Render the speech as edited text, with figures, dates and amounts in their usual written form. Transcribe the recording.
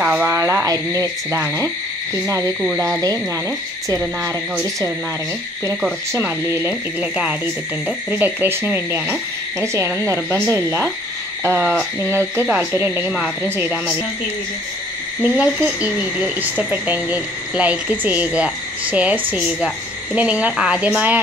സവാള അരിഞ്ഞു വെച്ചതാണ്. പിന്നെ അത് കൂടാതെ ഞാൻ ചെറുനാരങ്ങ, ഒരു ചെറുനാരങ്ങ, പിന്നെ കുറച്ച് മല്ലിയിലയും ഇതിലേക്ക് ആഡ് ചെയ്തിട്ടുണ്ട്. ഒരു ഡെക്കറേഷന് വേണ്ടിയാണ്. അങ്ങനെ ചെയ്യണമെന്ന് നിർബന്ധമില്ല. നിങ്ങൾക്ക് താല്പര്യം ഉണ്ടെങ്കിൽ മാത്രം ചെയ്താൽ മതി. നിങ്ങൾക്ക് ഈ വീഡിയോ ഇഷ്ടപ്പെട്ടെങ്കിൽ ലൈക്ക് ചെയ്യുക, ഷെയർ ചെയ്യുക. പിന്നെ നിങ്ങൾ ആദ്യമായാണ്